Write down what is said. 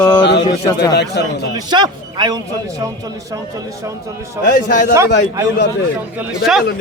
রশিদ চাচা। 3900, আয় 3900, 3900, 3900, 3900। এই শাহেদ আলী ভাই, আয় 3900, 3900।